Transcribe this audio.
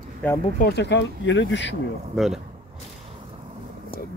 Yani bu portakal yere düşmüyor. Böyle.